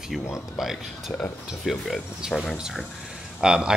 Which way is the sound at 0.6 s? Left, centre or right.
Centre.